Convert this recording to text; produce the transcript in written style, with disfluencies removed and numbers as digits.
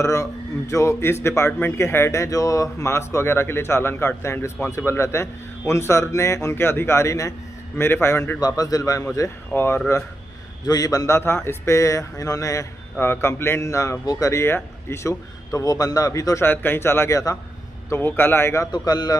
और जो इस डिपार्टमेंट के हेड हैं जो मास्क वगैरह के लिए चालान काटते हैं, रिस्पॉन्सिबल रहते हैं, उन सर ने, उनके अधिकारी ने मेरे 500 वापस दिलवाए मुझे। और जो ये बंदा था इस पर इन्होंने कंप्लेंट वो करी है इशू, तो वो बंदा अभी तो शायद कहीं चला गया था, तो वो कल आएगा, तो कल।